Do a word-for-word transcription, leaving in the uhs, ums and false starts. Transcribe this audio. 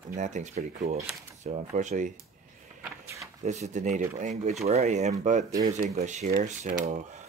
And that thing's pretty cool. So unfortunately, this is the native language where I am, but there's English here, so.